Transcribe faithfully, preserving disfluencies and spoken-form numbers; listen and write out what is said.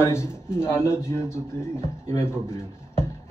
Ana dzhia dzoṱhe. I vha i problem.